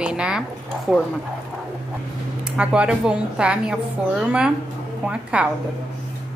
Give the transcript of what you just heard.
Na forma. Agora eu vou untar minha forma com a calda.